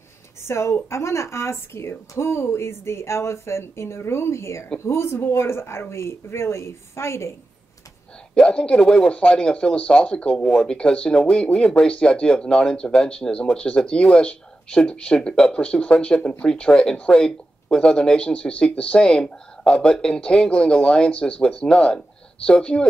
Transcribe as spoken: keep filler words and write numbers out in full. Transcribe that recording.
So I want to ask you, who is the elephant in the room here? Whose wars are we really fighting? Yeah, I think in a way we're fighting a philosophical war because, you know, we, we embrace the idea of non-interventionism, which is that the U S should, should uh, pursue friendship and free trade and trade with other nations who seek the same, uh, but entangling alliances with none. So if you